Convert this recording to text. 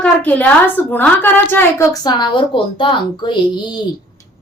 केल्यास गुणाकाराच्या एकक स्थानावर कोणता अंक येईल?